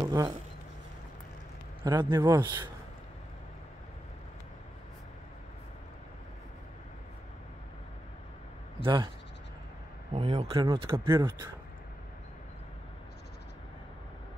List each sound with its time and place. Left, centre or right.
0.0 s speech: centre
1.8 s a man's voice: centre
8.7 s speech: right
10.1 s a man's voice: right